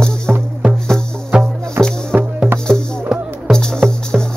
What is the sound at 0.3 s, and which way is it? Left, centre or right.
Music, centre.